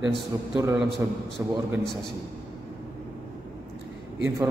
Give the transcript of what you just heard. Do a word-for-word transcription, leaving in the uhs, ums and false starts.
Dan struktur dalam sebuah organisasi.